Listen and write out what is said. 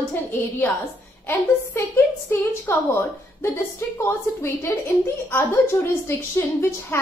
Areas, and the second stage covered the district court situated in the other jurisdiction which